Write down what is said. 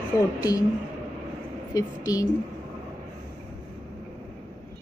14, 15.